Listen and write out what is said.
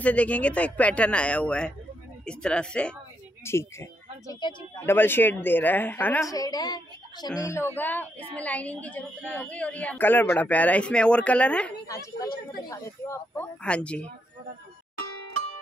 से देखेंगे तो एक पैटर्न आया हुआ है इस तरह से, ठीक है। ठीक है जी। डबल शेड दे रहा है ना? शेड है, शनील होगा, इसमें लाइनिंग की जरूरत नहीं होगी। और ये कलर बड़ा प्यारा है, इसमें और कलर है? हाँ जी, कलर मैं दिखा देती हूँ आपको। हाँ जी।